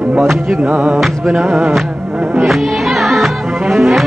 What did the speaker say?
እምባቲ ጅግና ህዝብና።